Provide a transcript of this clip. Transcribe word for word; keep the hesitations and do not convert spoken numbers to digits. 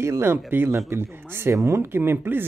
Anpil, anpil. Se moun ki mwen plis.